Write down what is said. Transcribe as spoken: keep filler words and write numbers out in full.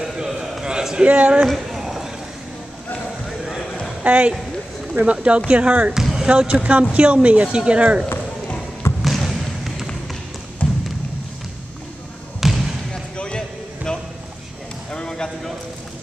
Yeah. Hey, don't get hurt. Coach will come kill me if you get hurt. You got to go yet? No? Everyone got to go?